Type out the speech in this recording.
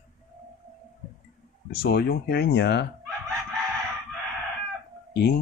So, yung hair niya,